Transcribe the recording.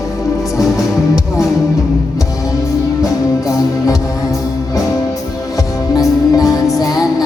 จากวันนั้นก็นาน มันนานแสน